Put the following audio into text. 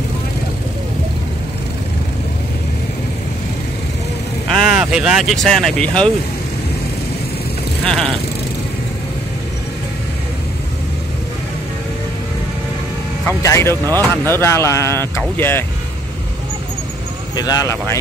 À, thì ra chiếc xe này bị hư. Không chạy được nữa, thành thử ra là cẩu về. Thì ra là vậy.